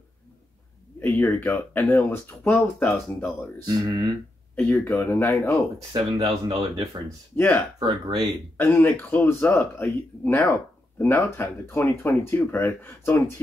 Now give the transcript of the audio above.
A year ago, and then it was $12,000 a year ago, and a 9.0. Like $7,000 difference. Yeah. For a grade. And then it closed up now, the now time, the 2022 price, it's only